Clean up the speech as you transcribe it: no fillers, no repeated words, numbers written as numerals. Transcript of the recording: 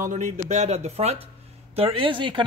Underneath the bed at the front. There is a